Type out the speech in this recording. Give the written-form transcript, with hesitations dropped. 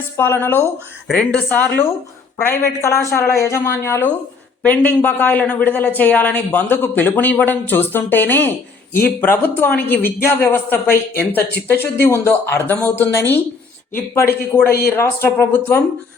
పాలనలో 2 సార్లు ప్రైవేట్ కళాశాలల యాజమాన్యాలు పెండింగ్ బకాయిలను విడుదల చేయాలని బంద్కు పిలుపునివ్వడం చూస్తుంటేనే ఈ ప్రభుత్వానికి విద్యా వ్యవస్థపై ఎంత చిత్తశుద్ధి ఉందో అర్థమవుతుందని, ఇప్పటికీ కూడా ఈ రాష్ట్ర ప్రభుత్వం